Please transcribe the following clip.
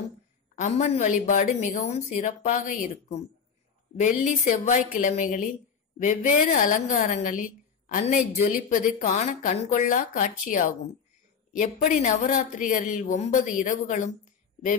அம்மன் வழிபாடு மிகவும் சிறப்பாக இருக்கும். வெள்ளி செவ்வாய் கிழமைகளில் வெவ்வேறு அலங்காரங்களில் அன்னை ஜொலிப்பது காண கண்கொள்ளா காட்சியாகும். எப்படி நவராத்திரிகளில் 9 இரவுகளும்.